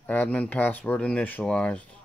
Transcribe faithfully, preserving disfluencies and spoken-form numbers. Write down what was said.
Admin password initialized.